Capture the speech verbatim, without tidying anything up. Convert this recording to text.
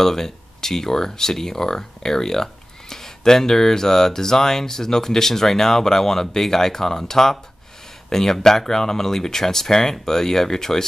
Relevant to your city or area. Then there's a design. It says no conditions right now, but I want a big icon on top. Then you have background. I'm gonna leave it transparent, but you have your choice.